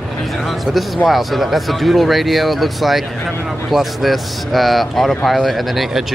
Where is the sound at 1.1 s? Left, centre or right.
Centre.